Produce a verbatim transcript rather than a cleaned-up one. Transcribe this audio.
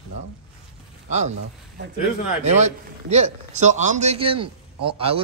No? I don't know. It is an idea. Might, yeah. So I'm thinking, oh, I would.